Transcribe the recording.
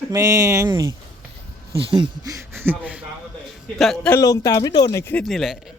แม่งนี่ ถ้าลงตามไม่โดนในคลิปนี่แหละ